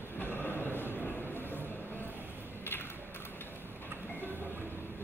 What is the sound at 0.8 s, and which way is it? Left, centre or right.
Train, left.